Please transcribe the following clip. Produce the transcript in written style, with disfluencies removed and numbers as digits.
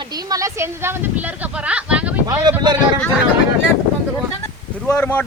Team எல்லாம் சேர்ந்து தான் வந்து பிள்ளை இருக்க போறோம். வாங்க போய் வாங்க பிள்ளை இருக்க ஆரம்பிச்சிடலாம். திருவாரூர் மாவட்டம்.